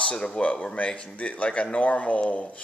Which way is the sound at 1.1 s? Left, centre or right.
Left.